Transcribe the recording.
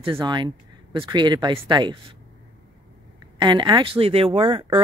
Design was created by Steiff. And actually there were